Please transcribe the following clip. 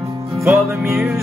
For the music.